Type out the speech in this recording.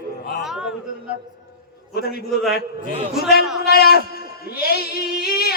কথা বুঝতেছেন না? কথা কি বোঝা যায়? ফুজাইল ইবনে আয়াজ এই।